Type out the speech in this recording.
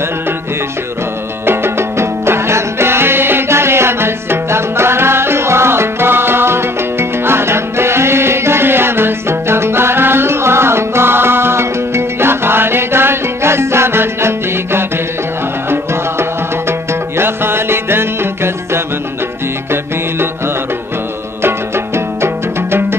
الإشراق. أهلا بعيد اليمن سبتمبر الوضاء، أهلا بعيد اليمن سبتمبر الوضاء، يا خالدا كالزمن نفديك بالأرواح، يا خالدا كالزمن نفديك بالأرواح.